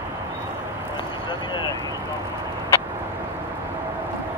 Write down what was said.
WA.